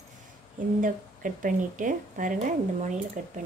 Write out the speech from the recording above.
இந்த கட் பண்ணிவிட்டு பாருங்கள், இந்த முனையில் கட் பண்ணி.